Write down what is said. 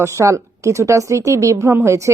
সাল। কিছুটা স্মৃতি বিভ্রম হয়েছে।